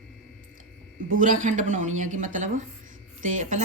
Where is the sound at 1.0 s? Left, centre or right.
Right.